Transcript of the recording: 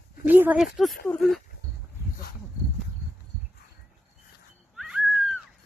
Бігає в ту сторону.